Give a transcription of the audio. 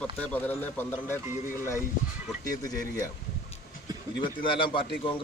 10, 11, 12 തീയതികളിലായി കൊട്ടിയത്ത് ചേരുകയാണ്. 24-ാം പാർട്ടി കോൺഗ്രസ്.